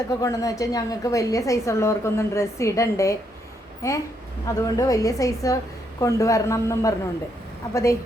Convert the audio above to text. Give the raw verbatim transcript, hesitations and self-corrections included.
ഒക്കെ കൊണ്ടുവന്ന് വെച്ചാൽ ഞങ്ങൾക്ക് വലിയ സൈസുള്ളവർക്കൊന്നും ഡ്രസ്സ് ഇടണ്ടേ, ഏ അതുകൊണ്ട് വലിയ സൈസ് കൊണ്ടുവരണം എന്നും പറഞ്ഞുകൊണ്ട്. അപ്പോൾ ദേ.